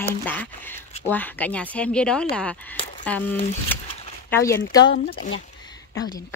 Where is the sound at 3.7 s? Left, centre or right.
Centre.